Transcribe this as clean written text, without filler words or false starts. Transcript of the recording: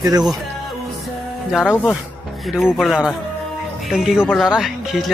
ये देखो जा रहा है ऊपर, ये देखो ऊपर जा रहा है, टंकी के ऊपर जा रहा है, खींच।